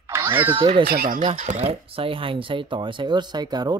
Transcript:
Đấy, thực tế về sản phẩm nhá. Đấy, xay hành, xay tỏi, xay ớt, xay cà rốt.